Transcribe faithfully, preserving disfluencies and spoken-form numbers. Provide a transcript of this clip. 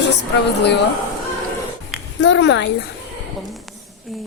Справедливо. Нормально.